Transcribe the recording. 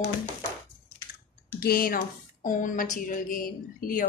Own gain, of own material gain. Leo.